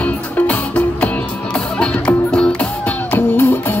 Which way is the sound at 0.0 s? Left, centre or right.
Left.